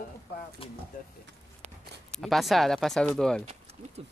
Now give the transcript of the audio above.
E muita fé. A passada do óleo. Muito.